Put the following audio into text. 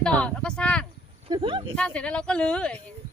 ต่อแล้วก็สร้าง สร้างเสร็จแล้วเราก็รื้ออย่างเงี้ย